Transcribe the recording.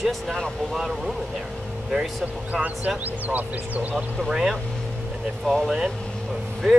Just not a whole lot of room in there. Very simple concept. The crawfish go up the ramp and they fall in. A very